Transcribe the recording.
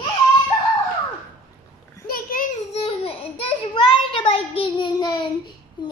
There's right.